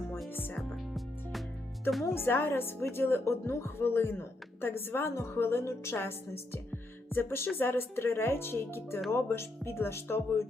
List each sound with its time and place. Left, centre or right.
0.3 s speech: left
0.9 s music: centre
2.1 s a woman's voice: left